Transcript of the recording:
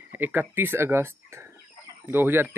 31 अगस्त 2023।